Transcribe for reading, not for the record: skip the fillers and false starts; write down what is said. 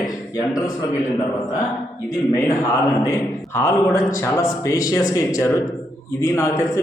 ఎంట్రన్స్లోకి వెళ్ళిన తర్వాత ఇది మెయిన్ హాల్ అండి. హాల్ కూడా చాలా స్పేషియస్గా ఇచ్చారు. ఇది నాకు తెలిసి.